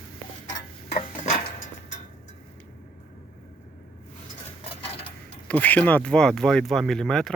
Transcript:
Товщина 2-2,2 мм.